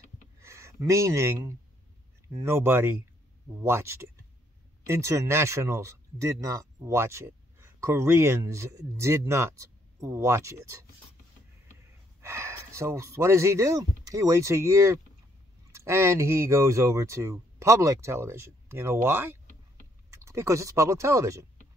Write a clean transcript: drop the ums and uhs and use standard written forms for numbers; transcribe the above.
Meaning nobody watched it. Internationals did not watch it. Koreans did not watch it. So what does he do? He waits a year and he goes over to public television. You know why? Because it's public television.